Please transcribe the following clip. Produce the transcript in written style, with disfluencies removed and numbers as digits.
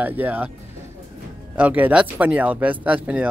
Yeah. Okay, that's funny, Elvis. That's funny.